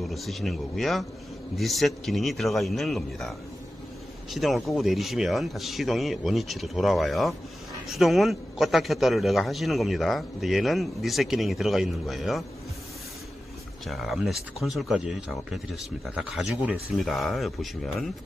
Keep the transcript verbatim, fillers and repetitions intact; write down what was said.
쓰시는 거고요. 리셋 기능이 들어가 있는 겁니다. 시동을 끄고 내리시면 다시 시동이 원위치로 돌아와요. 수동은 껐다 켰다를 내가 하시는 겁니다. 근데 얘는 리셋 기능이 들어가 있는 거예요. 자, armrest 콘솔까지 작업해 드렸습니다. 다 가죽으로 했습니다. 보시면.